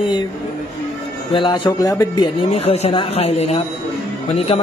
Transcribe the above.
เวลาชกแล้วเบียดนี้ไม่เคยชนะใครเลยนะครับ วันนี้ก็มา